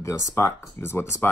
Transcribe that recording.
The spot is what the spot